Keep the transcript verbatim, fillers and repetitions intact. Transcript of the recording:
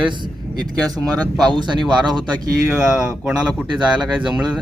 इतक्या सुमारात पाऊस आणि वारा होता की अ, कोणाला कुठे जायला काही जमलं.